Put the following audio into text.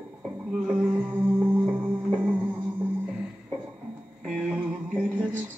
Blue. You just.